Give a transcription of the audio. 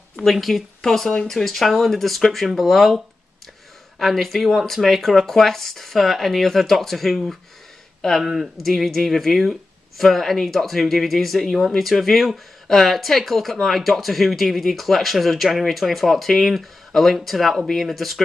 Post a link to his channel in the description below. And if you want to make a request for any other Doctor Who DVD review, for any Doctor Who DVDs that you want me to review, take a look at my Doctor Who DVD collections of January 2014. A link to that will be in the description.